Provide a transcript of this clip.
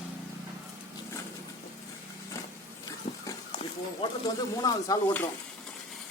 இப்போ ஓட்டுறது வந்து மூணாவது சால் ஓட்டுறோம்.